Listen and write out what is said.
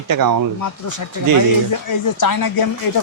টাকা অনলি। মাত্র 60 টাকা। ভাই, জি, জি। এই যে চায়না গেম, এটা।